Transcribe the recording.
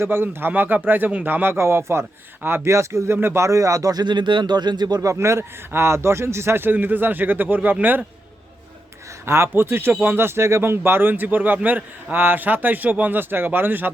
দেবো একদম ধামাকা প্রাইস এবং ধামাকা অফার। আর বিয়াস যদি আপনি 12 10 ইঞ্চি নিতে চান, 10 ইঞ্চি পড়বে আপনার, 10 ইঞ্চি সাইজটা যদি নিতে চান সেক্ষেত্রে পড়বে আপনার 2550 টাকা এবং 12 ইঞ্চি পড়বে আপনার 2750 টাকা, 12 ইঞ্চি।